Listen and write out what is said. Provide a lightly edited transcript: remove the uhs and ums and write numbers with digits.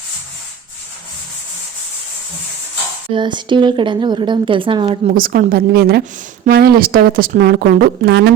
ಸಿಟಿಗಳ ಕಡೆ ಅಂದರೆ ಹೊರಗಡೆ ಒಂದು ಕೆಲಸ ಮಾಡಿ ಮುಗಿಸ್ಕೊಂಡು ಬಂದ್ವಿ ಅಂದರೆ ಮನೇಲಿ ಎಷ್ಟಾಗುತ್ತೆ ಅಷ್ಟು ಮಾಡಿಕೊಂಡು ನಾನು.